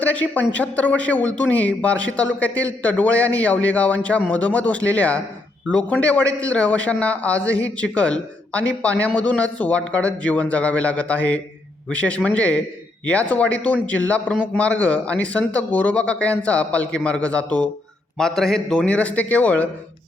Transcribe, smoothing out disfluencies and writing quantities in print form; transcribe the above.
स्वातंत्र्याची 75 वर्षे उलटूनही बार्शी तालुक्यातील तडवळे आणि यावली गावांच्या मधोमध वसलेल्या लोखंडेवाडीतील रहिवाशांना आजही चिखल आणि पाण्यामधूनच वाट काढत जीवन जगावे लागत आहे. विशेष म्हणजे याच वाडीतून जिल्हा प्रमुख मार्ग आणि संत गोरोबा काका यांचा पालखी मार्ग जातो. मात्र हे दोन्ही रस्ते केवळ